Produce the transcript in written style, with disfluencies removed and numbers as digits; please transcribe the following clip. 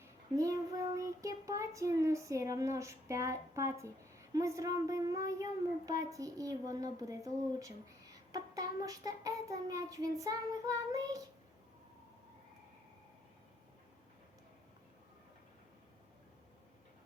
Невелике паті, но все равно ж паті. Ми зробимо йому паті, і воно буде лучшим. Потому что это мяч, він самый главный.